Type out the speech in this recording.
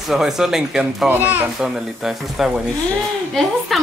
Eso le encantó, me encantó, Nelita. Eso está buenísimo. Eso está